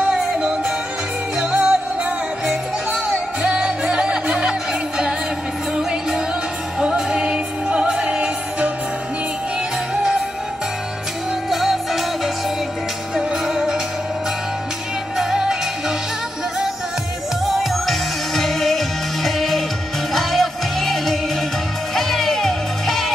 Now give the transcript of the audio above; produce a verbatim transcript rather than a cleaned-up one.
えもない夜だって。 Life is going on always, always そばにいる。ずっと探してた。未来の彼方へ for your life. Hey, hey, how you feeling? Hey, hey.